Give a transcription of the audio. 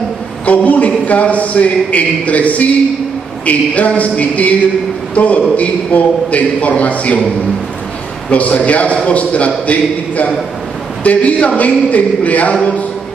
Comunicarse entre sí y transmitir todo tipo de información. Los hallazgos de la técnica, debidamente empleados,